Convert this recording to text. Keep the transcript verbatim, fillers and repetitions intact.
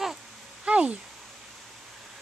Hi.